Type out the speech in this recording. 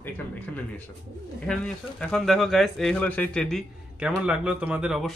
এখানে নিয়ে এসো, এখানে নিয়ে এসো। এখন দেখো গাইস, এই হলো সেই টেডি। কেমন লাগলো তোমাদের অবশ্যই।